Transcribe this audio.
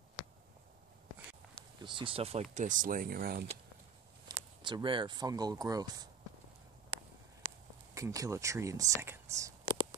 You'll see stuff like this laying around. It's a rare fungal growth. Can kill a tree in seconds.